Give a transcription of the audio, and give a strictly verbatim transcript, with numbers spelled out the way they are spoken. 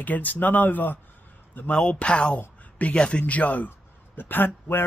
Against none over than my old pal, Big Effin' Joe, the pant wearer.